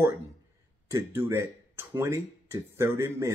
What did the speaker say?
To do that 20 to 30 minutes.